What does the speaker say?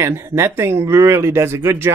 And that thing really does a good job.